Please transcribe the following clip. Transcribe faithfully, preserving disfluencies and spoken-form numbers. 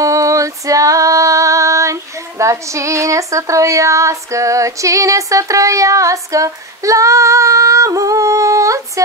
Mulți ani, dar cine să trăiască, cine să trăiască, la mulți.